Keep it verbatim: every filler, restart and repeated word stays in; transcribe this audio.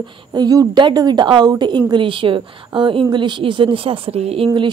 You dead without English. English is necessary. English.